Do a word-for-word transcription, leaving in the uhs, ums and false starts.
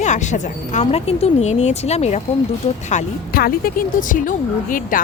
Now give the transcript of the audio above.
আসা যাক। আমরা কিন্তু নিয়ে নিয়েছিলাম এরকম দুটো থালি। থালিতে কিন্তু ছিল মুগের ডাল।